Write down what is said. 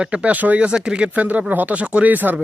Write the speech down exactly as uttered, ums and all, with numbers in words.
একটা পেশা হয়ে গেছে, ক্রিকেট ফ্যানদের আপনার হতাশা করেই ছাড়বে।